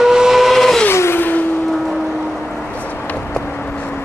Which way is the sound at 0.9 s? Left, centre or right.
Left.